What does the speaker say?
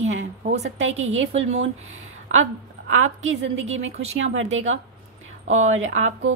हैं। हो सकता है कि ये फुल मून अब आपकी ज़िंदगी में खुशियाँ भर देगा और आपको।